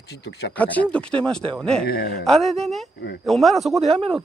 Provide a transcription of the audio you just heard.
カチンと来てましたよね。あれでね、お前らそこでやめろ。